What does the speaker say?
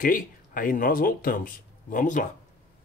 Ok? Aí nós voltamos. Vamos lá.